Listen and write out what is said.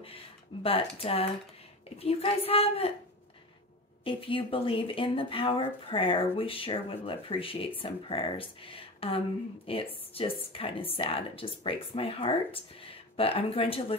But if you guys if you believe in the power of prayer, we sure would appreciate some prayers. It's just kind of sad. It just breaks my heart. But I'm going to look.